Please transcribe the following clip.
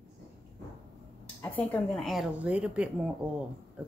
I think I'm going to add a little bit more oil.